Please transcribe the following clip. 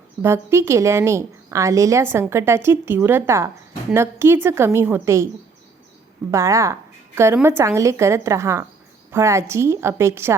भक्ती केल्याने आलेल्या संकटाची तीव्रता नक्कीच कमी होते. बाळा, कर्म चांगले करत राहा, फळाची अपेक्षा.